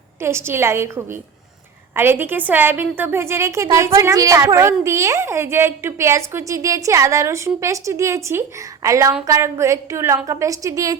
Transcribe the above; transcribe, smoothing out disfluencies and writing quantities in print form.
Tasty লাগে খুবই। আর এদিকে সয়াবিন তো ভেজে রেখে দিয়েছিলাম, জিরে ফোড়ন দিয়ে এই যে একটু পেঁয়াজ কুচি দিয়েছি, আদা রসুন পেস্ট দিয়েছি, আর একটু লঙ্কা পেস্ট দিয়েছি।